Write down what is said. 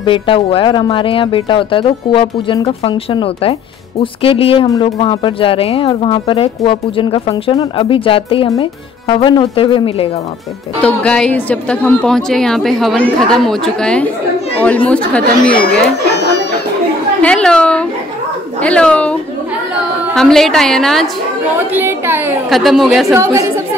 बेटा हुआ है और हमारे यहाँ बेटा होता है तो कुआं पूजन का फंक्शन होता है, उसके लिए हम लोग वहाँ पर जा रहे हैं। और वहाँ पर है कुआं पूजन का फंक्शन और अभी जाते ही हमें हवन होते हुए मिलेगा वहाँ पे। तो गाइस जब तक हम पहुँचे यहाँ पे हवन ख़त्म हो चुका है, ऑलमोस्ट ख़त्म ही हो गया है। हेलो हेलो, हम लेट आए हैं ना आज, बहुत लेट आए, ख़त्म हो गया सब कुछ।